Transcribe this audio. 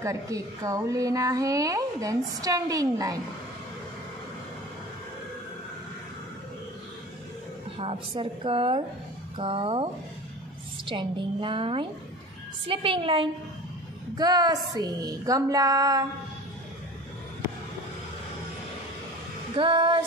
करके कर्व लेना है, then standing line, half circle, curve, standing line, sleeping line. ग से गमला, ग।